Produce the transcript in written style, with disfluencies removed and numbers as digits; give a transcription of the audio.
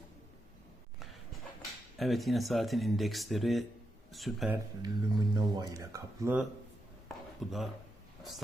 Evet, yine saatin indeksleri Super Luminova ile kaplı. Bu da.